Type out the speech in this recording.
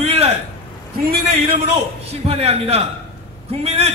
9일날 국민의 이름으로 심판해야 합니다. 국민을.